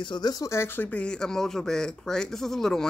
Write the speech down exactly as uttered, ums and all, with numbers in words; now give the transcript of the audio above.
So this will actually be a Mojo bag, right? This is a little one.